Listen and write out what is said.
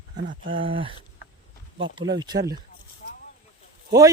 आणि आता बापूला विचारलं. हो.